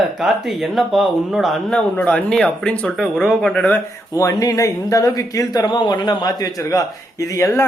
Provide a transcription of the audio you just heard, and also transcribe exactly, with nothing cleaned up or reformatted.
கார்த்தி என்னப்பா உன்னோட அண்ணன் உன்னோட அண்ணி அப்படின்னு சொல்லிட்டு உறவு கொண்டாடுவேன், உன் அண்ணினா இந்த அளவுக்கு கீழ்த்தரமா உன் அண்ணனை மாத்தி வச்சிருக்கா. இது எல்லாம்.